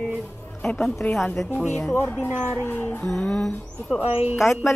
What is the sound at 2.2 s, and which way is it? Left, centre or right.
Speech, right.